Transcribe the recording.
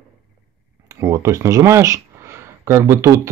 Вот, то есть нажимаешь, как бы тут.